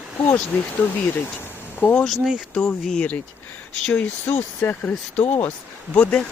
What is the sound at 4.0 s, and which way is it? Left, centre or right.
Speech, left.